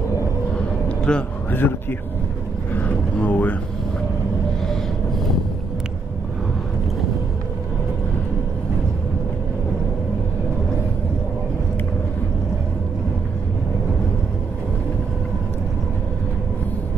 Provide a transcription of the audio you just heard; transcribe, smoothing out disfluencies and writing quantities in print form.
Да, озерки новые.